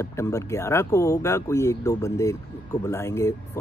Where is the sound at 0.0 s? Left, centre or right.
Centre.